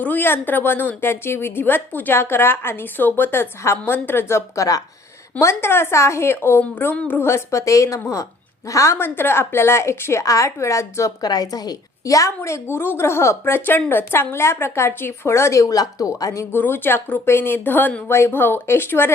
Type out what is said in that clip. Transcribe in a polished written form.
गुरुयंत्र बनवून त्यांची विधिवत पूजा करा आणि सोबतच हा मंत्र जप करा. मंत्र असा आहे, ओम बृम बृहस्पते नमः. हा मंत्र आपल्याला 108 वेळा जप करायचा आहे. यामुळे गुरुग्रह प्रचंड चांगल्या प्रकारची फळं देऊ लागतो आणि गुरुच्या कृपेने धन, वैभव, ऐश्वर.